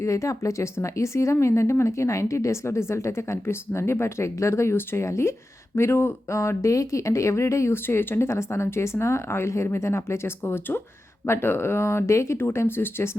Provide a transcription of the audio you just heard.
ఇదైతే అప్లై చేస్తున్నా. ఈ సీరం ఏంటంటే మనకి 90 డేస్లో రిజల్ట్ అయితే కనిపిస్తుందండి. బట్ రెగ్యులర్గా యూస్ చేయాలి. మీరు డేకి అంటే ఎవ్రీడే యూస్ చేయొచ్చు అండి. తలస్నానం చేసిన ఆయిల్ హెయిర్ మీద అప్లై చేసుకోవచ్చు. బట్ డేకి 2 టైమ్స్ యూస్ చేసిన.